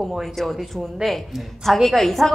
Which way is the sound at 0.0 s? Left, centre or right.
Centre.